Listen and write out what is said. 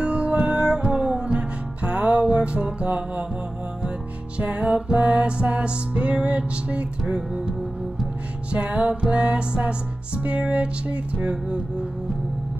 Our own powerful God shall bless us spiritually through, shall bless us spiritually through.